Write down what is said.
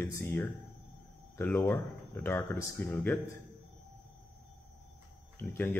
Can see here, the lower, the darker the screen will get. And you can get